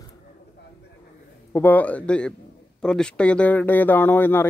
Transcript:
പ്രതിഷ്ഠയുടേതാണോ എന്നറിയാൻ.